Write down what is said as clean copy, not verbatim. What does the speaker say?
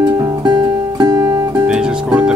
Then just go to the